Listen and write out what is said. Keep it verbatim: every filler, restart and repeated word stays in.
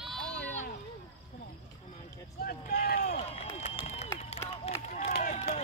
Oh, yeah. Come on. Come on, catch the ball. Let's go!